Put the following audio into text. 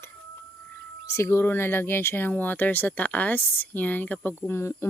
Siguro nalagyan siya ng water sa taas. Yan, kapag